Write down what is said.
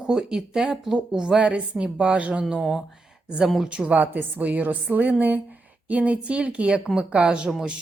І тепло у вересні бажано замульчувати свої рослини. І не тільки, як ми кажемо,